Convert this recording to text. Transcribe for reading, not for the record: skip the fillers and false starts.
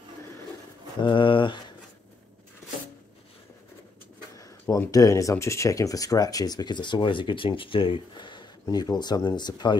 What I'm doing is I'm just checking for scratches, because it's always a good thing to do when you bought something that's supposed